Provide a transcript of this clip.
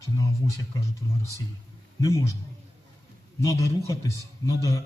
Чи на авось, як кажуть на Росії. Не можна. Надо рухатись, надо.